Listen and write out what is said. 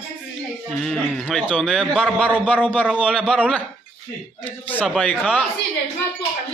Hei chaw ne bar bar bar bar ole bar ole sabai kha.